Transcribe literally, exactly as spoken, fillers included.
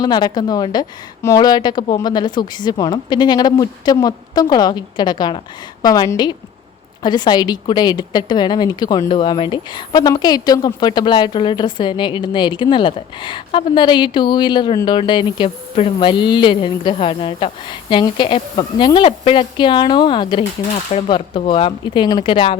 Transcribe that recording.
നടക്കുന്നതുകൊണ്ട് മോളുമായിട്ടൊക്കെ പോകുമ്പോൾ നല്ല സൂക്ഷിച്ച് പോകണം. പിന്നെ ഞങ്ങളുടെ മുറ്റം മൊത്തം കുളമാക്കി കിടക്കുകയാണ്. അപ്പോൾ വണ്ടി ഒരു സൈഡിൽ കൂടെ എടുത്തിട്ട് വേണം എനിക്ക് കൊണ്ടുപോകാൻ വേണ്ടി. അപ്പോൾ നമുക്ക് ഏറ്റവും കംഫർട്ടബിൾ ആയിട്ടുള്ള ഡ്രസ്സ് തന്നെ ഇടുന്നതായിരിക്കും നല്ലത്. അപ്പം എന്താ പറയുക, ഈ ടൂ വീലർ ഉള്ളതുകൊണ്ട് എനിക്ക് എപ്പോഴും വലിയൊരു അനുഗ്രഹമാണ് കേട്ടോ. ഞങ്ങൾക്ക് എപ്പം ഞങ്ങൾ എപ്പോഴൊക്കെയാണോ ആഗ്രഹിക്കുന്നത് അപ്പോഴും പുറത്ത് പോകാം. ഇത് ഞങ്ങൾക്ക് രാവിലെ.